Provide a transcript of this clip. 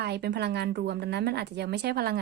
เป็นพลังงานรวม ดังนั้นมันอาจจะยังไม่ใช่พลังงาน